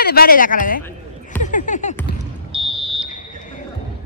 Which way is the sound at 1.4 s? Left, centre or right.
Left.